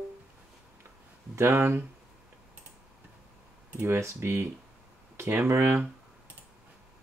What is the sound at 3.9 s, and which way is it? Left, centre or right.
Speech, right.